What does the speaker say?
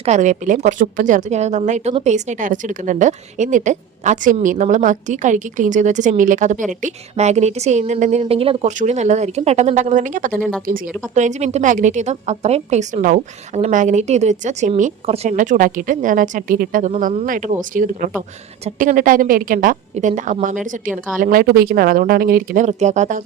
കറിവേപ്പിലയും കുറച്ച് ഉപ്പും ചേർത്ത് ഞാൻ നന്നായിട്ടൊന്ന് പേസ്റ്റായിട്ട് അരച്ചെടുക്കുന്നുണ്ട്. എന്നിട്ട് ആ ചെമ്മീൻ നമ്മൾ മാറ്റി കഴുകി ക്ലീൻ ചെയ്ത് വെച്ച ചെമ്മീനിലേക്ക് അത് പുരട്ടി മാഗ്നേറ്റ് ചെയ്യുന്നുണ്ടെന്നുണ്ടെങ്കിൽ അത് കുറച്ചുകൂടി നല്ലതായിരിക്കും. പെട്ടെന്ന് ഉണ്ടാക്കണമെന്നുണ്ടെങ്കിൽ അപ്പം തന്നെ ഉണ്ടാക്കുകയും ചെയ്യാം. ഒരു 10-15 മിനിറ്റ് മാഗ്നേറ്റ് ചെയ്താൽ അത്രയും ടേസ്റ്റ് ഉണ്ടാവും. അങ്ങനെ മാഗ്നേറ്റ് ചെയ്ത് വെച്ച ചെമ്മീൻ കുറച്ച് എണ്ണ ചൂടാക്കിയിട്ട് ഞാൻ ആ ചട്ടിയിലിട്ട് അതൊന്ന് നന്നായിട്ട് റോസ്റ്റ് ചെയ്തെടുക്കണം കേട്ടോ. ചട്ടി കണ്ടിട്ട് ആരും പേടിക്കണ്ട, ഇതെന്റെ അമ്മാമ്മയുടെ ചട്ടിയാണ്, കാലങ്ങളായിട്ട് ഉപയോഗിക്കുന്നതാണ്. അതുകൊണ്ടാണ് ഇങ്ങനെ ഇരിക്കുന്നത്. വൃത്തിയാക്കാത്ത.